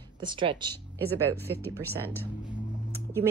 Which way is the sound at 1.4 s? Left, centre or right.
Centre.